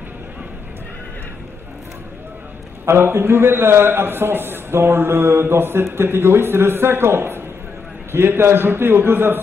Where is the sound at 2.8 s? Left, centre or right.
Right.